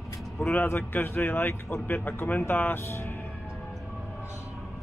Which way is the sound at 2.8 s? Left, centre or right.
Left.